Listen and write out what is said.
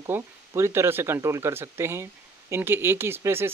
को पूरी तरह से कंट्रोल कर सकते हैं। इनके एक ही स्प्रे से।